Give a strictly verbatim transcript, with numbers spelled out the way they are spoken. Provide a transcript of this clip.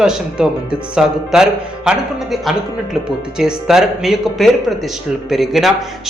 విశ్వాసంతో ముందుకు సాగుతారు. అనుకున్నది అనుకున్నట్లు పూర్తి చేస్తారు. మీ యొక్క పేరు ప్రతిష్టలు పెరిగిన.